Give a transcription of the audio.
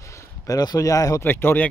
Pero eso ya es otra historia.